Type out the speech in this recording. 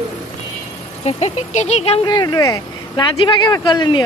কে কে কেমন করে উঠবে? নাজিফাকে কোলে নিও।